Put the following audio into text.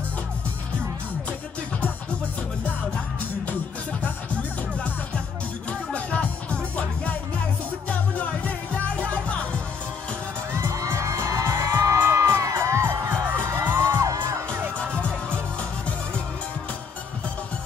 อยู่ๆใจก็ตึกตักเพราะว่าเธอมันน่ารักอยู่ๆก็สักพักอยู่ให้ผมรักรักรักอยู่ๆก็มาใกล้ผมไม่ปล่อยง่ายง่ายส่งสัญญาณมาหน่อยได้ได้ได้ป่ะ